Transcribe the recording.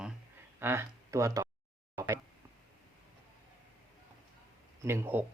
อ่ะตัวต่อไป16